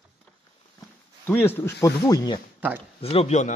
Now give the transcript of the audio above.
Tu jest już podwójnie Tak. zrobiona.